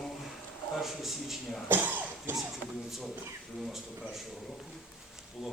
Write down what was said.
1 січня 1991 року було.